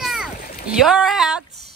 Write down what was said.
You're out.